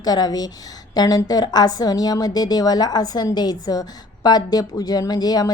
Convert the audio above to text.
करावे. त्यानंतर आसन, यामध्ये देवाला आसन द्यायचं. पाद्यपूजन म्हणजे यामध्ये.